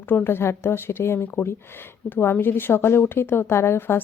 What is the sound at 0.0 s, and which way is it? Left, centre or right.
A woman's voice, left.